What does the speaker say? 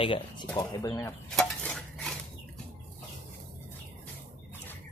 ก็สิกรอกให้เบิ่งนะครับ